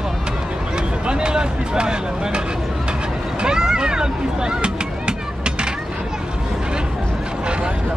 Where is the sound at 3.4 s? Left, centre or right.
Centre.